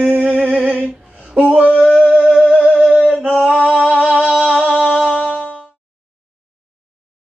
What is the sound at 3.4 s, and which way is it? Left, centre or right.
Female singing, right.